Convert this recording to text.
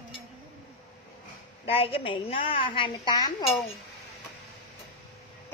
Đây cái miệng nó 28 luôn.